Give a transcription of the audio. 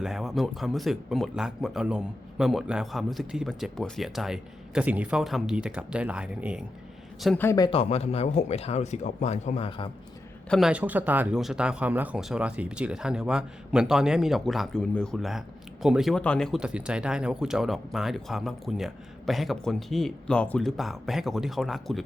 แล้วอะมันหมดความรู้สึกมันหมดรักหมดอารมณ์มันหมดแล้วความรู้สึกที่มันเจ็บปวดเสียใจกับสิ่งที่เฝ้าทำดีแต่กลับได้ร้ายนั่นเอง ฉันไพ่ใบต่อมาทำนายว่า6ไม้เท้าหรือ Six of Wands เข้ามาครับ ทำนายโชคชะตาหรือดวงชะตาความรักของชาวราศีพิจิกหลายท่านเนี่ยว่าเหมือนตอนนี้มีดอกกุหลาบอยู่บนมือคุณแล้ว ผมเลยคิดว่าตอนนี้คุณตัดสินใจได้นะว่าคุณจะเอาดอกไม้หรือความรักคุณเนี่ยไปให้กับคนที่รอคุณหรือเปล่า ไปให้กับคนที่เขารักคุณหรือ